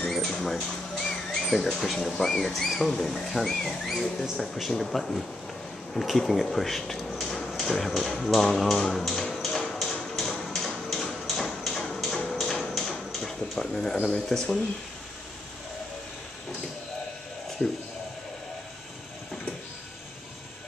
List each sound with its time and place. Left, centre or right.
0.0 s a sound: centre
0.6 s speech: centre
8.8 s a sound: centre
12.3 s tap: centre
13.2 s speech: centre
17.6 s speech: left